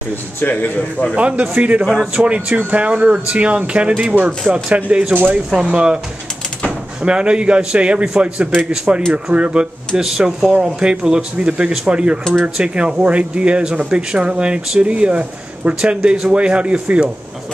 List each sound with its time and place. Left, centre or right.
0.4 s a man's voice: left
1.1 s speech: right
7.0 s speech: centre